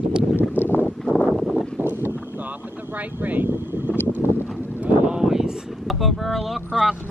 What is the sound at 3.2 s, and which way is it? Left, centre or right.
Vehicle, right.